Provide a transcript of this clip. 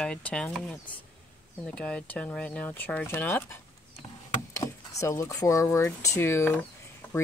Guide 10, and it's in the Guide 10 right now, charging up. So look forward to